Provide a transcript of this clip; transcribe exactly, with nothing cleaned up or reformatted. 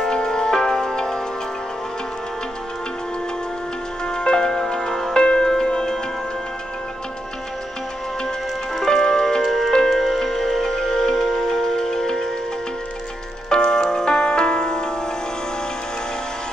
(no speech)